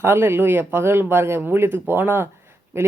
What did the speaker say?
ஹல்லேலூயா. பகலும் பாருங்கள், ஊழியத்துக்கு போனால்.